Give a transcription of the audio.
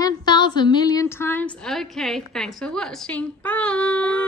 10,000 million times. Okay, thanks for watching. Bye.